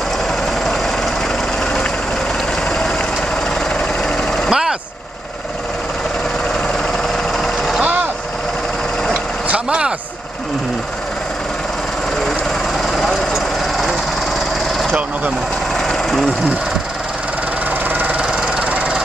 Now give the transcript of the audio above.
¡Más! ¡Más! ¡Jamás! Chao, nos vemos.